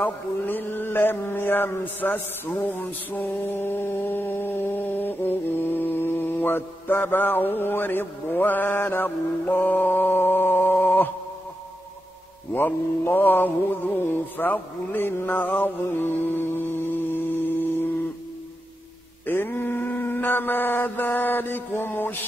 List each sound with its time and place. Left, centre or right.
0.0 s mantra: left
12.5 s mantra: left
17.1 s a sound: left
19.2 s mantra: left